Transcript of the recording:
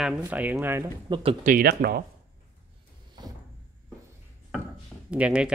Nam chúng ta hiện nay đó, nó cực kỳ đắt đỏ. Và ngay cả.